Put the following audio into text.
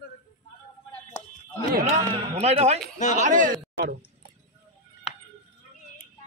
এটা ভাই। আরে।